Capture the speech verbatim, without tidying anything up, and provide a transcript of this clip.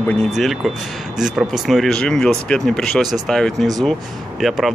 Недельку. Здесь пропускной режим, велосипед мне пришлось оставить внизу. Я, правда,